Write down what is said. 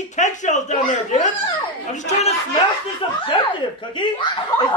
Keg shells down there, dude. I'm just trying to smash this objective, Cookie. It's